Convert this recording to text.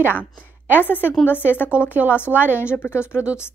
Essa segunda cesta coloquei o laço laranja, porque os produtos